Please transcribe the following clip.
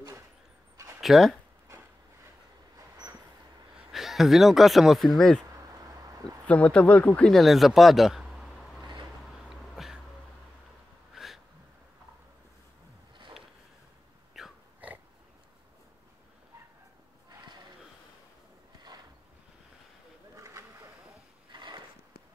Ce? Vină încoa să mă filmezi. Să mă tăvăl cu câinele în zăpadă.